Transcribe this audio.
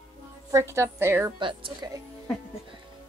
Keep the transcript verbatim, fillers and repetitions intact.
Fricked up there, but it's okay.